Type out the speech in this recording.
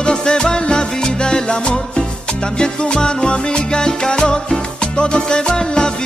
Todo se va en la vida, el amor, también tu mano amiga, el calor. Todo se va en la vida.